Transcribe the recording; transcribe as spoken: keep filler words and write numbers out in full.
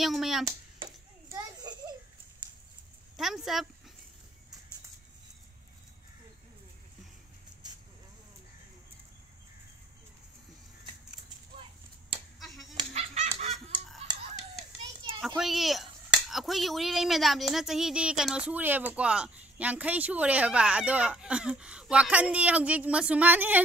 ꯌꯦꯡꯉꯨ ꯃꯌꯥꯝ, Thumbs up. ꯑꯩꯈꯣꯏꯒꯤ ꯑꯩꯈꯣꯏꯒꯤ ꯎꯔꯤꯔꯩ ꯃꯦꯗꯥꯝꯁꯤꯅ ꯆꯍꯤꯗꯤ ꯀꯩꯅꯣ ꯁꯨꯔꯦꯕꯀꯣ, ꯌꯥꯡꯈꯩ ꯁꯨꯔꯦꯕ꯫ ꯑꯗꯣ ꯋꯥꯈꯟꯗꯤ ꯍꯧꯖꯤꯛ ꯃꯁꯨꯃꯥꯅ।